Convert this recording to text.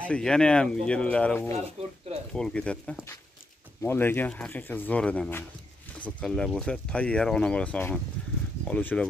Yana ham yillari bu to'lib ketadi-da. Mol lekin haqiqiy zo'ridan mana. Qiziqqanlar bo'lsa, tayyor ona bola sog'in oluvchilar.